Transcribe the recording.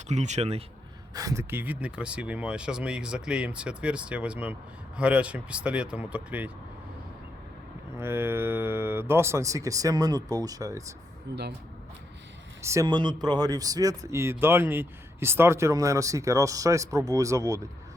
Включений. Такий вид некрасивий має. Зараз ми їх заклеїмо, ці отверстия візьмемо гарячим пістолетом, ото клей. Да, Сань, скільки? 7 минут получается. Да. 7 минут прогорів світ і дальній, і стартером, наверное, скільки, раз 6 пробую заводити.